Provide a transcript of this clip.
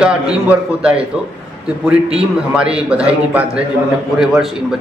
का team work होता है तो पूरी टीम हमारी बधाई की पात्र है जिन्होंने पूरे वर्ष इन।